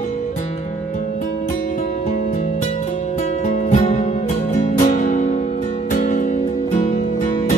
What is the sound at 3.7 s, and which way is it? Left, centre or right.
Music, left.